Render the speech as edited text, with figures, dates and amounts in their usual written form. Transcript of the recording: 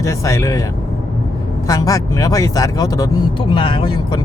ใจใส่เลยอ่ะ ทางภาคเหนือภาคอีสานเขาถนนทุ่งนาก็ยังคน